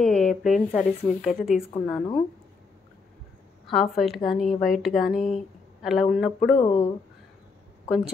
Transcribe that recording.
Plain saris మీదకైతే తీసుకున్నాను. Half white కానీ white కానీ అలా ఉన్నప్పుడు కొంచెం.